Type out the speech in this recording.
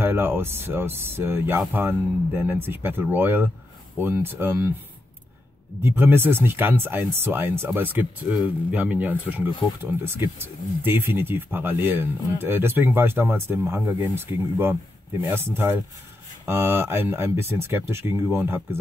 Aus Japan, der nennt sich Battle Royale und die Prämisse ist nicht ganz 1:1, aber es gibt, wir haben ihn ja inzwischen geguckt und es gibt definitiv Parallelen. Und deswegen war ich damals dem Hunger Games gegenüber, dem ersten Teil, ein bisschen skeptisch gegenüber und habe gesagt,